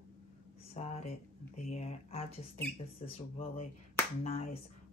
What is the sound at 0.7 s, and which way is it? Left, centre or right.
Speech, centre.